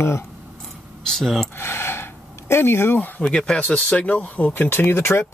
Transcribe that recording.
So, anywho, we get past this signal, we'll continue the trip.